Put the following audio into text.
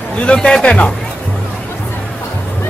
Lilo tetena.